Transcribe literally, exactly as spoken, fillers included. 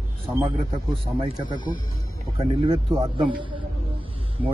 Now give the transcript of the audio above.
సమగ్రతకు, సమైక్యతకు ఒక నిలువెత్తు అద్దం.